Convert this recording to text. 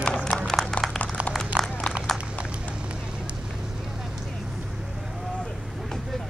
What do you think?